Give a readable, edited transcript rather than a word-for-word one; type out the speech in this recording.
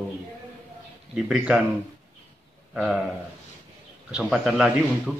Diberikan kesempatan lagi untuk